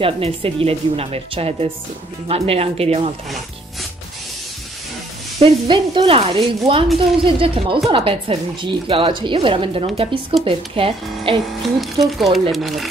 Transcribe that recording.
nel sedile di una Mercedes, ma neanche di un'altra macchina. Per sventolare il guanto usa e getta, ma usa una pezza e riciclala. Cioè, io veramente non capisco perché è tutto con le mani.